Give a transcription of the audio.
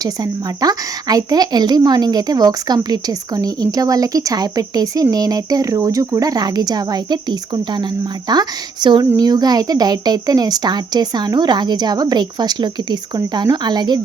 చేశాను అనమాట. అయితే ఎర్లీ మార్నింగ్ అయితే వర్క్స్ కంప్లీట్ చేసుకొని ఇంట్లో వాళ్ళకి చాయ్ పెట్టేసి నేనైతే రోజు కూడా రాగి జావా అయితే తీసుకుంటానన్నమాట. సో న్యూగా అయితే డైట్ అయితే నేను స్టార్ట్ చేశాను. రాగి జావా బ్రేక్ఫాస్ట్లోకి తీసుకుంటాను. అలాగే.